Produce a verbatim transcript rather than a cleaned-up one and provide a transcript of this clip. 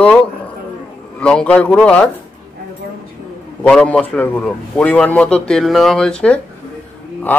লঙ্কার গুঁড়ো আর গরম মশলার গুঁড়ো, পরিমাণ মতো তেল নেওয়া হয়েছে।